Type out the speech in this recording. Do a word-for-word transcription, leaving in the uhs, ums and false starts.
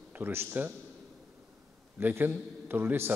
Turishdi. Lekin turli.